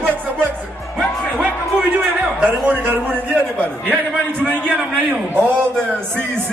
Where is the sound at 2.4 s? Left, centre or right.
Right.